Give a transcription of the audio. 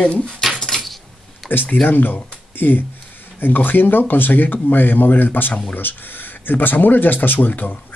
Estirando y encogiendo, conseguir mover el pasamuros. El pasamuros ya está suelto.